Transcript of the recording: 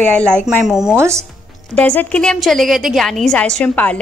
I like my momos. Dessert के लिए हम चले गए थे ज्ञानीज ice cream parlour.